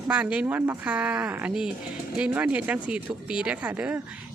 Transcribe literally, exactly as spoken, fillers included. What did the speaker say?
บ้านยายนวลบ่ค่ะ อันนี้ยายนวลเฮ็ดจังซี่ทุกปีเด้อค่ะ เด้อ